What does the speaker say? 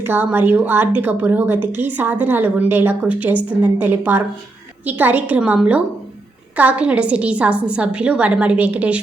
మరియు ఆర్థిక పురోగతికి సాధనాలు ఉండేలా కృషి చేస్తుందని తెలిపారు. ఈ కార్యక్రమంలో కాకినాడ సిటీ శాసనసభ్యులు వనమాడి వెంకటేశ్వర.